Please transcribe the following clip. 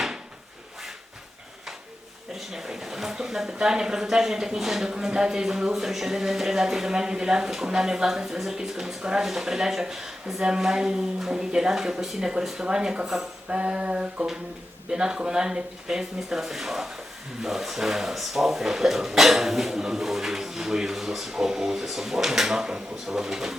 Рішення прийнято. Наступне питання про затвердження технічної документації землеустрою щодо інвентаризації земельної ділянки комунальної власності Васильківської міської ради та передачу земельної ділянки у постійне користування ККП «Комбінат комунальних підприємств міста Василькова». Да, це свалка, яка перебуває на дорозі з виїзду з Василькова по вулиці Соборній в напрямку села Бугазі.